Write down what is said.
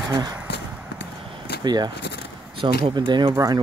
But yeah, so I'm hoping Daniel Bryan